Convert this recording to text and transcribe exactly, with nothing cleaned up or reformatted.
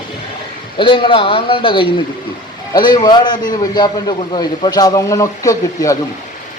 അല്ലെങ്കിൽ നിങ്ങളുടെ ആങ്ങളുടെ കയ്യിൽ നിന്ന് കിട്ടി, അല്ലെങ്കിൽ വേറെ ഏതെങ്കിലും വല്യാപ്പന്റെ കുടുംബം കയ്യിൽ. പക്ഷെ അതങ്ങനൊക്കെ കിട്ടിയാലും.